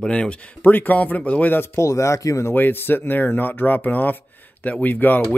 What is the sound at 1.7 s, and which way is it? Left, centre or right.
Speech, left.